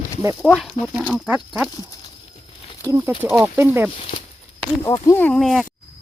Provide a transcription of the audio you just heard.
แบบโอ้ยหมดงามกัดกัด กินก็จะออกเป็นแบบ กินออกแห้งแน่